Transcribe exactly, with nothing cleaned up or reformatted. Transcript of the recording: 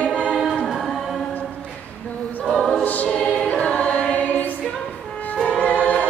Those ocean eyes.